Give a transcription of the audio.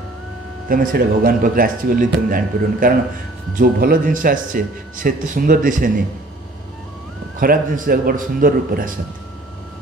ତୁମେ ସେଇଟା ଭଗବାନ ପାଖରେ ଆସିଛି ବୋଲି ତୁମେ ଜାଣିପାରିବନି। କାରଣ ଯେଉଁ ଭଲ ଜିନିଷ ଆସିছে ସେ ଏତେ ସୁନ୍ଦର ଦିଶେନି, ଖରାପ ଜିନିଷ ଯାକ ବଡ଼ ସୁନ୍ଦର ରୂପରେ ଆସନ୍ତି।